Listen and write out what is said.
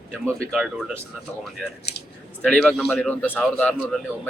MOB card ಹೋಲ್ಡರ್ಸನ್ನು ತೊಗೊಂಬಂದಿದ್ದಾರೆ. ಸ್ಥಳೀಯವಾಗಿ ನಮ್ಮಲ್ಲಿರುವಂಥ 1600ರಲ್ಲಿ.